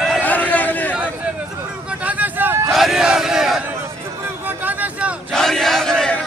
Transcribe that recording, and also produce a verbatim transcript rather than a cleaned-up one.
Supreme court ಆದೇಶ, supreme court ಆದೇಶ.